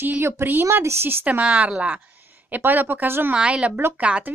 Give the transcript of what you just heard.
Consiglio prima di sistemarla e poi dopo casomai la bloccate.